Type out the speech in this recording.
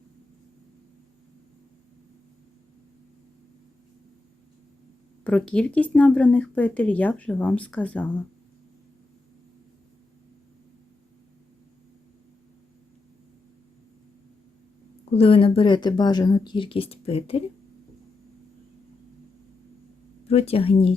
Про кількість набраних петель я вже вам сказала. Коли ви наберете бажану кількість петель, протягніть.